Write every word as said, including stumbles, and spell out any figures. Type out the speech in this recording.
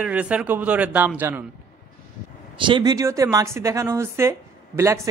Racer কবুতরের দাম জানুন। সেই ভিডিওতে মাক্সি দেখানো হচ্ছে, ব্ল্যাক।